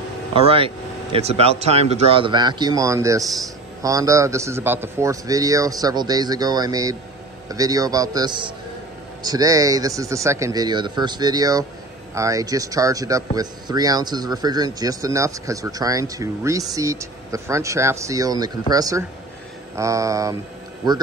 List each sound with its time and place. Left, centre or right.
0.3 s speech: right